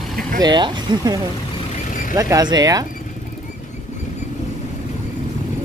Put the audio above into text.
Rẻ. Giá cả rẻ.